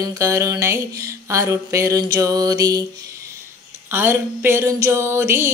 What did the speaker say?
கருணை அருட்பெருஞ்சோதி. அருட்பெருஞ்சோதி.